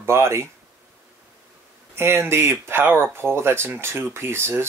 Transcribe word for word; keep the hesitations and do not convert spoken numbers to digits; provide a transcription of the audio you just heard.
Body, and the power pole that's in two pieces.